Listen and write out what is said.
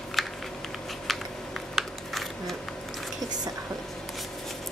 棘實佢。